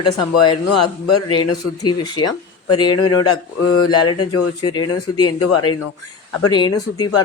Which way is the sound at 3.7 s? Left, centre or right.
Left.